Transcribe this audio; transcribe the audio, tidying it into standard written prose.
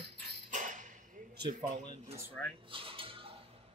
Should fall in just right.